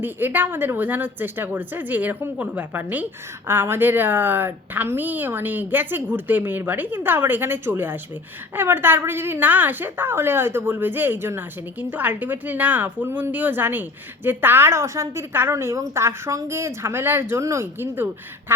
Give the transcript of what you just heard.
এটা আমাদের বোঝানোর চেষ্টা করছে যে এরকম কোনো ব্যাপার নেই, আমাদের ঠাম্মি মানে গেছে ঘুরতে মেয়ের বাড়ি, কিন্তু আবার এখানে চলে আসবে। এবার তারপরে যদি না আসে তাহলে হয়তো বলবে যে এই জন্য আসেনি, কিন্তু আলটিমেটলি না, ফুলমুন্দিও জানে যে তার অশান্তির কারণে এবং তার সঙ্গে ঝামেলার জন্যই কিন্তু।